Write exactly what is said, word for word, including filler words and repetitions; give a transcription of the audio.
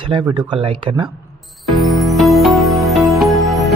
चला वीडियो को लाइक करना।